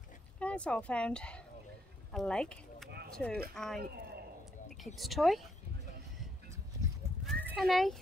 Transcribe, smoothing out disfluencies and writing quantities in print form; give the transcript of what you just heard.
Okay, so I found a leg to a kid's toy. Penny.